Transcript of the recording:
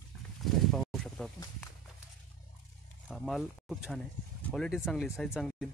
हे पाहू शकता आपण. हा माल खूप छान आहे, क्वालिटी चांगली, साईज चांगली.